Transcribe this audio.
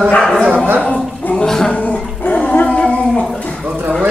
Vuelta antes de bajar. Otra vuelta.